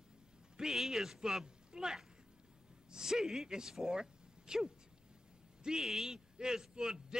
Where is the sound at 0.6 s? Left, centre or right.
Centre.